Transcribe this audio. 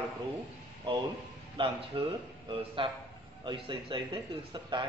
លោកគ្រូអូនដើមឈើសត្វអីផ្សេងផ្សេងទេគឺសុទ្ធតែ។